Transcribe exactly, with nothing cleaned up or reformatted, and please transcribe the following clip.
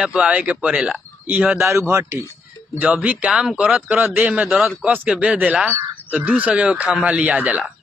पर आवे के पड़ेला। इ ह दारू भट्टी। जब भी काम करत करत देह में दर्द कस के बेच देला तो दू सौ के एगो खंभा लिया जाला।